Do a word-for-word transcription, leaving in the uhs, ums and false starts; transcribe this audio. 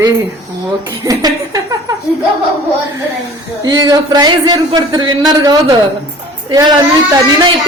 Okay, ಈಗ price ಏನ್ ಕೊಡ್ತೀರಿ ವಿನ್ನರ್ಗೆ? ಹೌದು, ಹೇಳ ಅನ್ವಿತಾ, ನೀನ.